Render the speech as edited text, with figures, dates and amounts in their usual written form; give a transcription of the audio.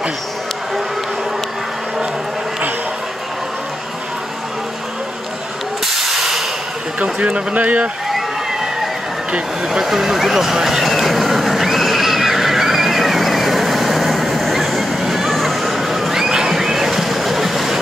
Je komt hier naar beneden. Kijk, ik ben nog goed af.